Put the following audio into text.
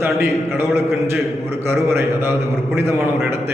தாண்டி கடவுளுக்கென்று ஒரு கருவறை, அதாவது ஒரு புனிதமான ஒரு இடத்தை.